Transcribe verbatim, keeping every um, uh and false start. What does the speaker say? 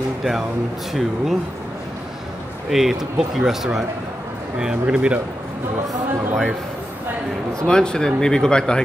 Down to a tteokbokki restaurant, and we're gonna meet up with my wife and eat some lunch, and then maybe go back to hike.